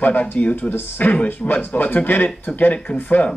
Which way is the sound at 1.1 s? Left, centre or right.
Left.